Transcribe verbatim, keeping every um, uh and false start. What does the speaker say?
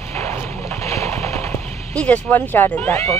He just one-shotted that Pokemon.